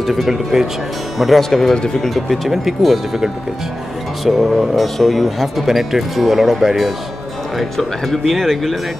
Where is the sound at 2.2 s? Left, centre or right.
Centre.